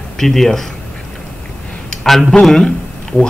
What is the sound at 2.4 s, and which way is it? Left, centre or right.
Speech, centre.